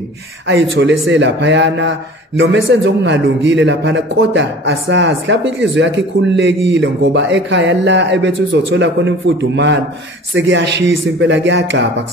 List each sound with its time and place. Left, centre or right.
0.5 s speech: right